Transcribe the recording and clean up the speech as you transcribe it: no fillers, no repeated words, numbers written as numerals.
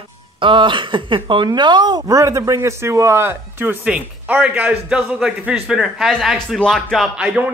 Oh no! We're gonna have to bring this to a sink. All right, guys, it does look like the fidget spinner has actually locked up. I don't